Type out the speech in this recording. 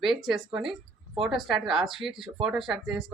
Base చేసుకొని photo start, ఆ sheet photo start చేసుకొని.